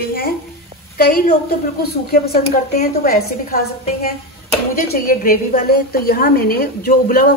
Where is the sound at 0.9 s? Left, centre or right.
Left.